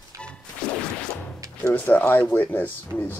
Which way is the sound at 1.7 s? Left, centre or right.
Left.